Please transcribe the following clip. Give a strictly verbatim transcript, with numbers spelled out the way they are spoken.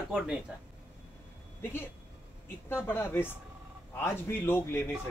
Code नहीं था। देखिए, इतना बड़ा रिस्क आज भी लोग लेने से।